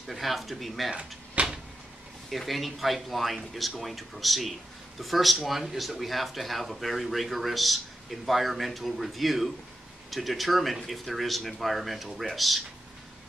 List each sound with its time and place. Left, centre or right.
0.0 s speech: centre
0.9 s door: right
2.2 s speech: centre